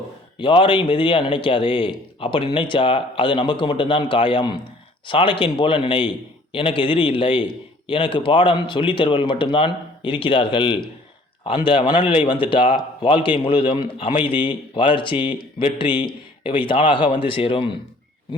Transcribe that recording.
யாரையும் எதிரியாக நினைக்காதே. அப்படி நினைச்சா அது நமக்கு மட்டும்தான் காயம். சாணக்கியன் போல நினை. எனக்கு எதிரி இல்லை, எனக்கு பாடம் சொல்லித் தருபவர்கள் மட்டும்தான் இருக்கிறார்கள். அந்த மனநிலை வந்துட்டா வாழ்க்கை முழுவதும் அமைதி, வளர்ச்சி, வெற்றி இவை தானாக வந்து சேரும்.